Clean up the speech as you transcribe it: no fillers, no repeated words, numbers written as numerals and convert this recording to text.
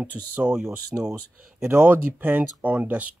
To sow your snails. It all depends on the